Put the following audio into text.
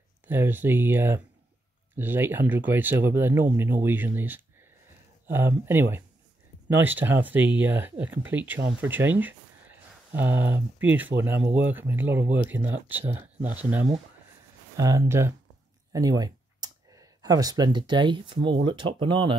There's the this is 800 grade silver, but they're normally Norwegian, these. Anyway, nice to have the a complete charm for a change. Beautiful enamel work. I mean, a lot of work in that enamel. And anyway, have a splendid day from all at Top Banana.